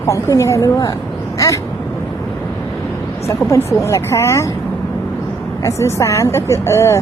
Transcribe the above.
ของขึ้นยังไงไม่รู้อะ สังคมเพื่อนฝูงแหละคะ การสื่อสารก็คือ